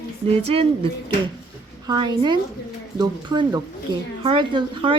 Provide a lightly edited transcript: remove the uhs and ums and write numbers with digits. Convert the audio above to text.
늦은, 늦게. High는 높은, 높게. Hardly.